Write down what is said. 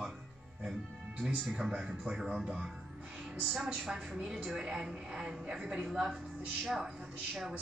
And Denise can come back and play her own daughter. It was so much fun for me to do it, and everybody loved the show. I thought the show was